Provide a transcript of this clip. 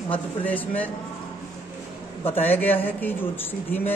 मध्य प्रदेश में बताया गया है कि जो सीधी में।